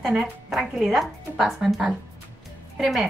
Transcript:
Tener tranquilidad y paz mental. Primero,